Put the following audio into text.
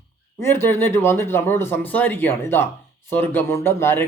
ഉയർത്തെഴുന്നേറ്റ് വന്നിട്ട് നമ്മളോട് സംസാരിക്കുകയാണ്. ഇതാ സ്വർഗമുണ്ട്, നരകം.